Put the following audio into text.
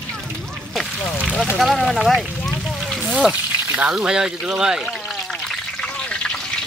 Colour হবে না ভাই। দারুণ ভাজা হয়েছে দুলা ভাই।